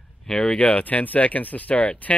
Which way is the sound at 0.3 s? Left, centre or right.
Left.